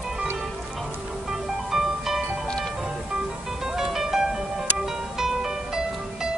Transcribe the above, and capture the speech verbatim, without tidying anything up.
(no speech)